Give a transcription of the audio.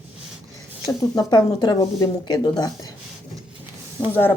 Ще тут, напевно, треба буде муки додати. Ну, зараз.